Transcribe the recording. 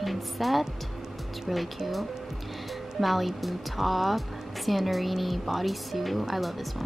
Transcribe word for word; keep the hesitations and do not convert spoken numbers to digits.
Set. It's really cute. Malibu top, Santorini bodysuit. I love this one.